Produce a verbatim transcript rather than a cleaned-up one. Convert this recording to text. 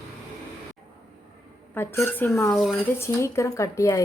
பச்சரிசி மாவு வந்து சீக்கிரம் கட்டியாயிரும்.